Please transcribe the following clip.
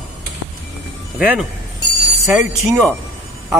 Tá vendo? Certinho, ó.